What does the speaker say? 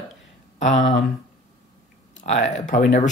I probably never